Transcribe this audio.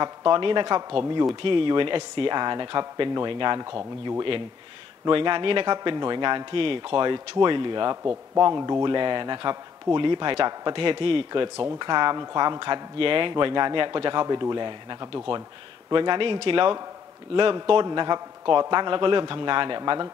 ครับตอนนี้นะครับผมอยู่ที่ UNHCR นะครับเป็นหน่วยงานของ UN หน่วยงานนี้นะครับเป็นหน่วยงานที่คอยช่วยเหลือปกป้องดูแลนะครับผู้ลี้ภัยจากประเทศที่เกิดสงครามความขัดแย้งหน่วยงานเนี่ยก็จะเข้าไปดูแลนะครับทุกคนหน่วยงานนี้จริงๆแล้วเริ่มต้นนะครับก่อตั้งแล้วก็เริ่มทำงานเนี่ยมาตั้ง